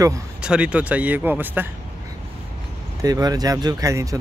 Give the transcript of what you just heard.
छरितो चाहिएको अवस्था, त्यही भएर झ्यापझुप खाइदिन्छु।